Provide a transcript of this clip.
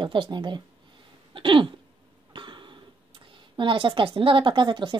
Точно я говорю. Вы, наверное, сейчас скажете, ну давай показывай трусы.